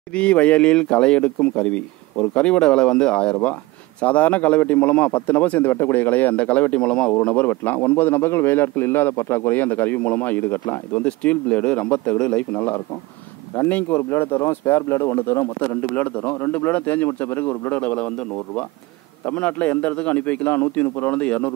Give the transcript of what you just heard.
இது வயலில் களை எடுக்கும் கருவி. ஒரு கருவியோட விலை வந்து 1000 ரூபாய். சாதாரண களைவெட்டி மூலமாக 10 நபர் சேர்ந்து வெட்டக்கூடிய களையை அந்த களைவெட்டி மூலமாக ஒரு நபர் வெட்டலாம். 9 நபர்கள் வேலையாட்கள் இல்லாத பற்றாக்குறையை அந்த கருவி மூலமாக ஈடுகட்டலாம். இது வந்து ஸ்டீல் பிளேடு, ரொம்ப தகடு, லைஃப் நல்லாயிருக்கும். ரன்னிங்க்கு ஒரு பிளேடு தரும், ஸ்பேர் பிளேடு ஒன்று தரும், மொத்தம் 2 பிளேடு தரும். 2 பிளேடும் தேஞ்சு முடிச்ச பிறகு ஒரு பிளேடோட விலை வந்து 100 ரூபா. தமிழ்நாட்டில் எந்த இடத்துக்கும் அனுப்பி வைக்கலாம். 130 ரூபாலேருந்து 200.